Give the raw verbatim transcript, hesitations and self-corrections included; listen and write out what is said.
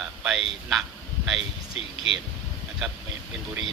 ไปหนักในสี่เขตนะครับมีนบุรี